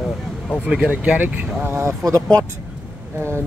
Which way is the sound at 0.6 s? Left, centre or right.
Centre.